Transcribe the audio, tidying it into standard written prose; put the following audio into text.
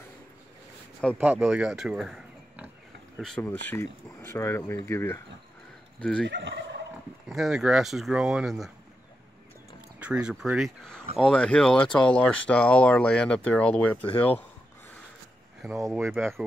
How the potbelly got to her. There's some of the sheep. Sorry, I don't mean to give you dizzy. And the grass is growing and the trees are pretty. All that hill, that's all our style, all our land up there, all the way up the hill and all the way back over.